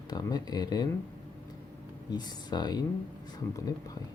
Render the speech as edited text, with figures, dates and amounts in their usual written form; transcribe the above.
그 다음에 ln 2 사인 3분의 파이.